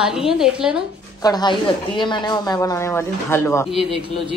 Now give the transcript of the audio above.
ली है, देख लेना। कढ़ाई रख दी है मैंने और मैं बनाने वाली हूँ हलवा। ये देख लो जी।